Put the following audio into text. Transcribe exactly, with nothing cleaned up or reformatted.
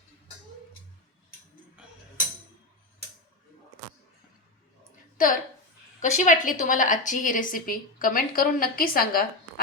तर कशी वाटली तुम्हाला आजची ही रेसिपी कमेंट करून नक्की सांगा.